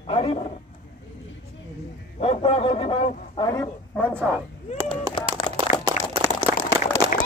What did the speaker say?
Arif, Gokpara goalkeeper Arif Mansa.